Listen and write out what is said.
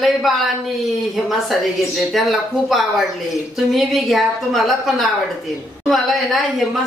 लई बाळांनी हे मसाले घेतले, त्यांना खूप आवडले. तुम्ही बी घ्या, तुम्हाला पण आवडतील. तुम्हाला आहे ना हे.